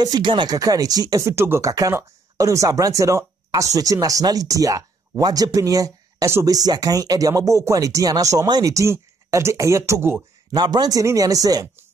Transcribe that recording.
Efi Ghana kakra n'akyi, efi Togo kakra no, ɔnim sɛ aberanteɛ no aswitch nationality a wagye peneɛ ɛsɛ obɛsi akan ɛde ama bɔɔko a ne din anaasɛ ɔman ne din ɛde ɛyɛ Togo. Na aberanteɛ ne nua ne sɛ.